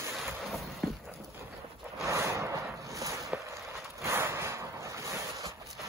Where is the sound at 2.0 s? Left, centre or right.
Right.